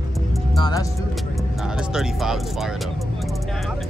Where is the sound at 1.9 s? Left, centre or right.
Centre.